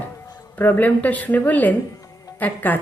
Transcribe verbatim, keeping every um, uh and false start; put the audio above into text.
প্রবলেমটা শুনে বললেন, এক কাজ।